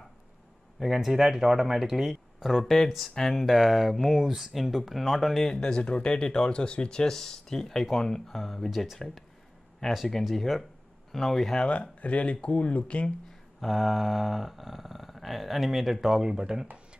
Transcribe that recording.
You can see that it automatically rotates and moves into, not only does it rotate, it also switches the icon widgets, right? As you can see here. Now we have a really cool looking animated toggle button.